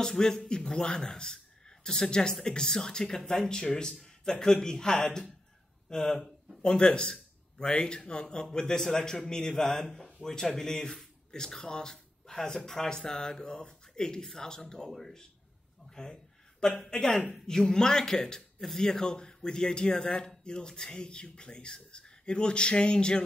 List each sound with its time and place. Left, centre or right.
0.0 s a man's voice: centre
14.9 s speech: centre
15.9 s a sound: centre
16.9 s speech: centre